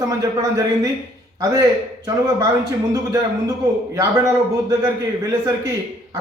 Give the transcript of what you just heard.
చెప్పడం జరిగింది. అదే చనువుగా భావించి ముందుకు 54 బూత్ దగ్గరికి వెళ్ళేసరికి.